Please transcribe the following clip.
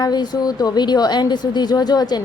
બનાવીશું, તો video and સુધી જોજો.